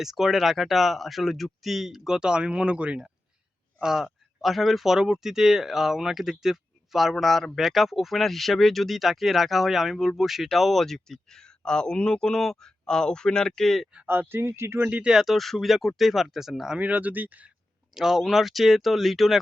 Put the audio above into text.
স্কোয়াডে রাখাটা আসলে যুক্তিগত আমি মনে করি না। আশা করি পরবর্তীতে ওনাকে দেখতে পারবো না। আর ব্যাকআপ ওপেনার হিসাবে যদি তাকে রাখা হয়, আমি বলবো সেটাও অযৌক্তিক। অন্য কোনো ওপেনারকে তিনি টি-20তে এত সুবিধা করতেই পারতেছেন না। আমরা যদি ওনার চেয়ে তো লিটন।